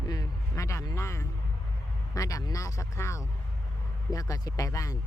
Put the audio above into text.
มาดำนา มาดำนาสักคราว เดี๋ยวก็สิไปบ้าน